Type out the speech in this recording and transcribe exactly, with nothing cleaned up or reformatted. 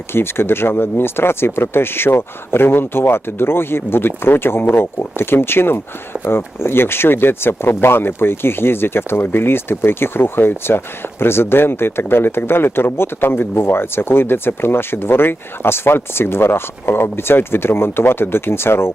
Київської державної адміністрації про те, що ремонтувати дороги будуть протягом року. Таким чином, е, якщо йдеться про бани, по яких їздять автомобілісти, по яких рухаються президенти і так далі, і так далі, то роботи там відбуваються. Коли йдеться про наші двори, асфальт в цих дворах обіцяють відремонтувати до кінця року.